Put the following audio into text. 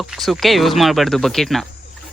ಹಾಕ್ಸೋಕ್ಕೆ use ಮಾಡಬಾರ್ದು ಬಕೆಟ್ನ.